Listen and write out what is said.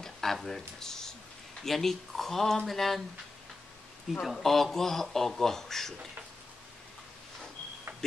Awareness، یعنی کاملا آگاه آگاه شده.